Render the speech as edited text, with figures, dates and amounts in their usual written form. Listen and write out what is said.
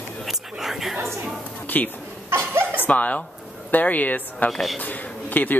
It's my partner. Keith. Smile. There he is. Okay. Keith, you.